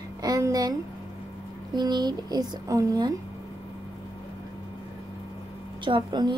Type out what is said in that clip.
And then we need is onion, chopped onion.